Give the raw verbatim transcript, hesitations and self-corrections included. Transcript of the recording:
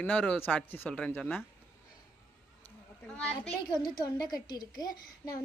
இன்னொரு சாட்சி சொல்கிறேன்னு சொன்னேன். அத்தைக்கு வந்து தொண்டை கட்டி இருக்கு. நான்.